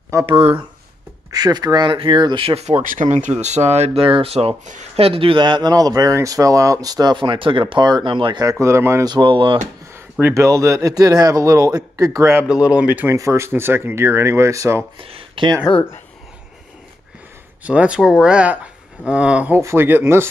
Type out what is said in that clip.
Upper shifter on it here. The shift forks come in through the side there, so had to do that. And then all the bearings fell out and stuff when I took it apart, and I'm like, heck with it, I might as well rebuild it. It did have a little, it grabbed a little in between first and second gear anyway, so can't hurt. So that's where we're at. Hopefully getting this